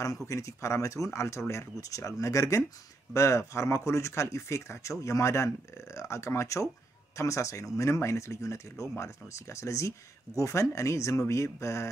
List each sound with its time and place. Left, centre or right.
0.0 s speech: left